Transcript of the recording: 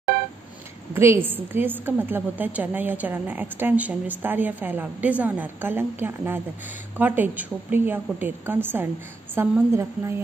Graze, graze का मतलब होता है चरना या चराना। एक्सटेंशन, विस्तार या फैलाव। डिसऑनर, कलंक या अनादर। कॉटेज, झोपड़ी या कुटीर। कंसर्न, संबंध रखना।